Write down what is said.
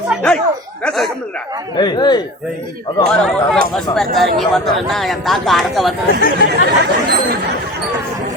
ஏய், பேசாத, கம்முனுடா. ஏய், போற பஸ் பேர்த்தாரு, நீ வந்துடுன்னா என் தாத்தா அடக்க வந்துடு.